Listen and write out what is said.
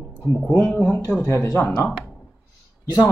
뭐 그런 형태로 돼야 되지 않나? 이상.